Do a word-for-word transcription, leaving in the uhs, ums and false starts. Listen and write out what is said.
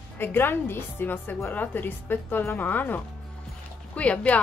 È grandissima se guardate rispetto alla mano. Qui abbiamo